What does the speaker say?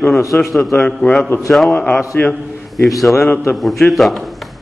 На същата, която цяла Асия и Вселената почита.